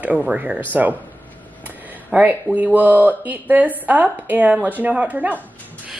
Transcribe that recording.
Over here. So, all right, we will eat this up and let you know how it turned out.